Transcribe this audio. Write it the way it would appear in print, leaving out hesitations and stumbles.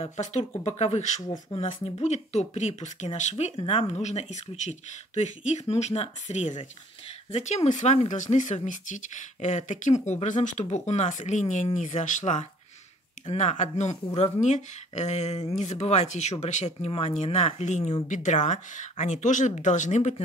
Поскольку боковых швов у нас не будет, то припуски на швы нам нужно исключить, то есть их нужно срезать. Затем мы с вами должны совместить таким образом, чтобы у нас линия низа шла на одном уровне. Не забывайте еще обращать внимание на линию бедра. Они тоже должны быть.